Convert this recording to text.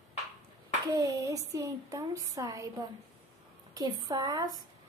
Que este então saiba que faz.